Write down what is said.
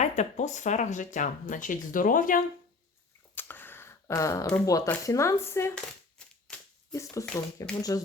Давайте по сферах життя. Значить, здоров'я, робота, фінанси і стосунки. Отже,